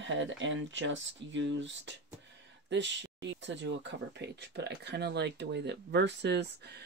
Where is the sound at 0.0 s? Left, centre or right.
Right.